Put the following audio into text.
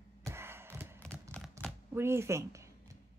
What do you think?